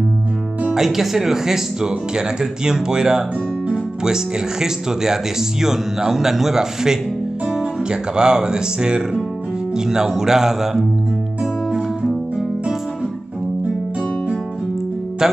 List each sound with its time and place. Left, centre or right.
0.7 s speech: centre
11.7 s music: centre